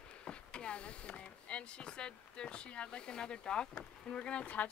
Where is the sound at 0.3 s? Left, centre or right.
Centre.